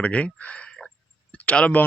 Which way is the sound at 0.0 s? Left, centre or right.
Left.